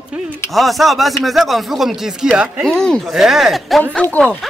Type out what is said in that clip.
Ah, sawa basi mnaweza kwa mfuko mkisikia. Eh. Kwa mfuko.